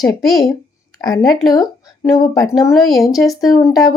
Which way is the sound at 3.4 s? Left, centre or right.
Centre.